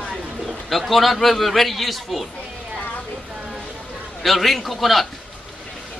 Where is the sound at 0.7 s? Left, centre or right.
Centre.